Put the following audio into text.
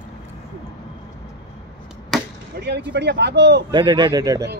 बढ़िया विकी बढ़िया, भागो। Dead dead dead dead.